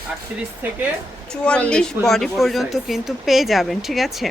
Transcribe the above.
38 থেকে 44 বডি পর্যন্ত কিন্তু পেয়ে যাবেন, ঠিক আছে?